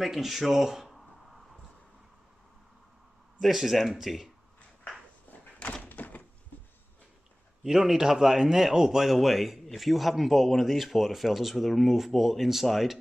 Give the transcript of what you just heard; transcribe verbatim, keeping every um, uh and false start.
Making sure this is empty. You don't need to have that in there. Oh, by the way, if you haven't bought one of these portafilters with a removable inside,